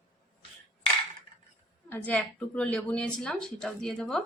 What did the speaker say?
আর যে এক টুকরো লেবু নিয়েছিলাম সেটাও দিয়ে দেবো।